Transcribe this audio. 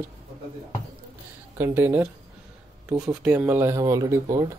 Container 250 ml I have already poured.